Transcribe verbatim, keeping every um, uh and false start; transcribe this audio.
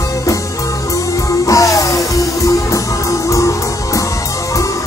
(no speech)